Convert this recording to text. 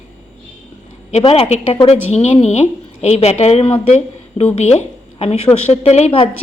এবার এক একটা করে ঝিঙে নিয়ে এই ব্যাটারের মধ্যে ডুবিয়ে আমি সর্ষের তেলেই ভাজছি।